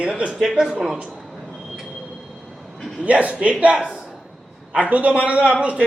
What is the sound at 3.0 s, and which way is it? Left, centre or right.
A man's voice, right.